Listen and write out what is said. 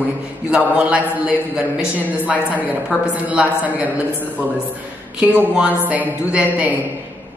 You got one life to live. You got a mission in this lifetime. You got a purpose in the lifetime. You got to live it to the fullest. King of Wands saying, do that thing.